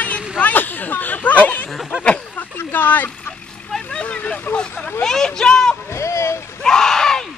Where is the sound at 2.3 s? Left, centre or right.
Left.